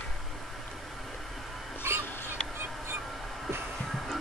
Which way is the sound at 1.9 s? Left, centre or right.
Right.